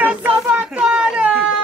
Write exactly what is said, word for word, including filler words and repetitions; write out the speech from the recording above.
Essa batalha!